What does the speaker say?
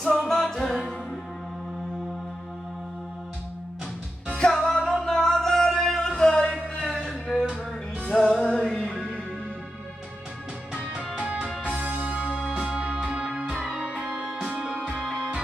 そばで川の流れを抱いて眠りたい。